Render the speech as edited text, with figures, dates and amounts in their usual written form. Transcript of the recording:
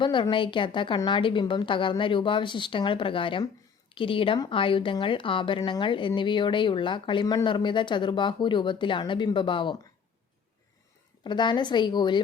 നിർണയിക്കാത്ത കണ്ണാടി ബിംബം തകർന്ന രൂപാവശിഷ്ടങ്ങൾ പ്രകാരം കിരീടം, ആയുധങ്ങൾ, ആഭരണങ്ങൾ എന്നിവയോടെയുള്ള കളിമൺ നിർമ്മിത ചതുർബാഹു രൂപത്തിലാണ് ബിംബഭാവം. പ്രധാന ശ്രീകോവിലിൽ.